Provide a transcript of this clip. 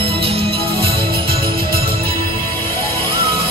(no speech)